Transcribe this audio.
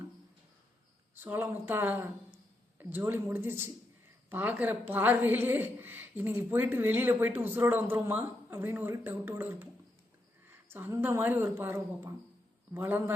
சோளமுத்தா ஜோலி முடிஞ்சிருச்சு, பார்க்குற பார்வையிலே இன்றைக்கி போயிட்டு வெளியில் போயிட்டு உசுரோடு வந்துருமா அப்படின்னு ஒரு டவுட்டோடு இருப்போம். ஸோ அந்த மாதிரி ஒரு பார்வை பார்ப்பாங்க. வளர்ந்தா.